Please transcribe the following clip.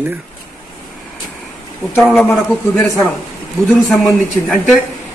ఉత్తరంలో మనకు కుబేరస్థానం బుధునికి సంబంధించింది. అంటే